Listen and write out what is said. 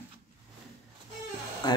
I